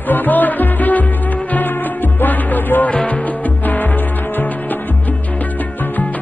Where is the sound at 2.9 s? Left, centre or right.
Left.